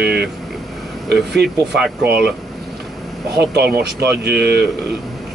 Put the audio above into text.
félpofákkal, hatalmas nagy.